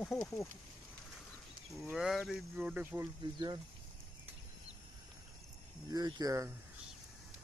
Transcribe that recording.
Very beautiful pigeon. ये क्या है?